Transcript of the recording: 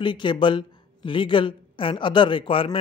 Applicable legal and other requirements.